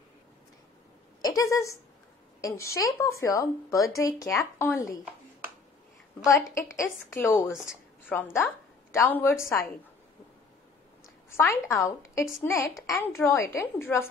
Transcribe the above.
It is in shape of your birthday cap only, but it is closed from the downward side. Find out its net and draw it in rough.